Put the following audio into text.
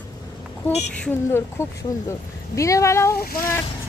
খুব সুন্দর, খুব সুন্দর। দিনের বেলাও মনে হয়।